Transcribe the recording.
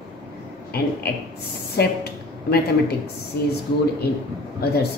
And except mathematics, she is good in other.